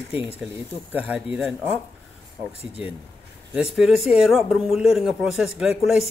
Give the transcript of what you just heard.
Penting sekali itu kehadiran oksigen. Respirasi aerob bermula dengan proses glikolisis.